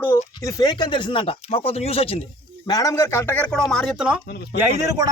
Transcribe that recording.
ఇప్పుడు ఇది ఫేక్ అని తెలిసిందంట, మాకు కొంత న్యూస్ వచ్చింది. మేడం గారు, కలెక్టర్ గారు కూడా మాట చెప్తున్నాం, ఈ ఐదుగురు కూడా.